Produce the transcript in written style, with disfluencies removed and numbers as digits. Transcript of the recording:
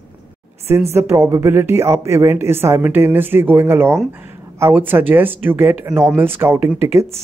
Since the probability up event is simultaneously going along, I would suggest you get normal scouting tickets.